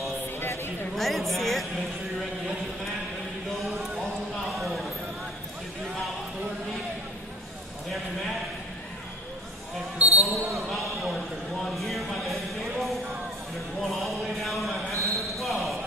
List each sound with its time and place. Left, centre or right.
0.9 s speech: centre
4.5 s a sound: centre
9.9 s speech: right
10.2 s speech: centre
14.9 s basketball bounce: right
15.3 s basketball bounce: centre